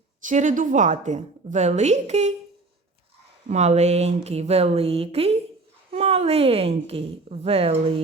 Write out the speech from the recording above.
Чередувати великий, маленький, великий, маленький, великий.